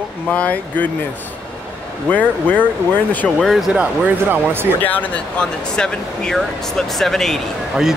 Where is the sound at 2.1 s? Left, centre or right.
Left.